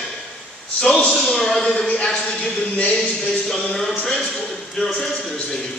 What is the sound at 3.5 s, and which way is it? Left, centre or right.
Speech, centre.